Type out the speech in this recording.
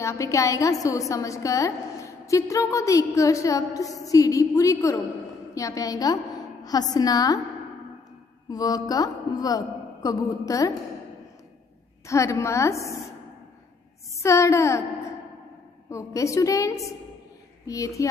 यहाँ पे क्या आएगा? सोच समझकर चित्रों को देखकर शब्द सीढ़ी पूरी करो। यहाँ पे आएगा हंसना, व का व, कबूतर, थर्मस, सड़क। ओके स्टूडेंट्स, ये थी।